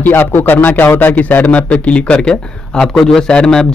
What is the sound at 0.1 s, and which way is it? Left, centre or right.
Speech, left.